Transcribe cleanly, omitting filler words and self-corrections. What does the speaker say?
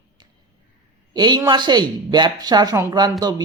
এই মাসেই ব্যবসা সংক্রান্ত।